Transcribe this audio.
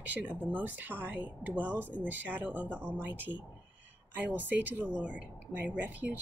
Of the Most High dwells in the shadow of the Almighty. I will say to the Lord, my refuge.